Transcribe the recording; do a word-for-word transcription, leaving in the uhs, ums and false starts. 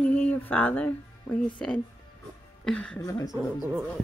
You hear your father? What he said? I know, I said that was.